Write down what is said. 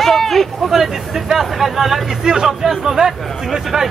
Aujourd'hui, pourquoi on a décidé de faire cet événement-là ici aujourd'hui en ce moment? C'est que M.